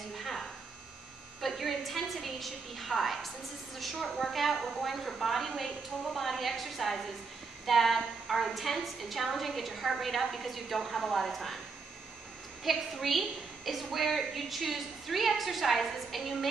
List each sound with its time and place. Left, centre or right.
0.1 s a sound: centre
1.4 s a woman's voice: centre
12.6 s a woman's voice: centre